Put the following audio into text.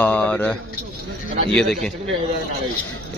और ये देखें।